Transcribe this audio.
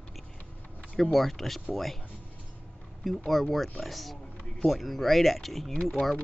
You're worthless, boy. You are worthless. Pointing right at you. You are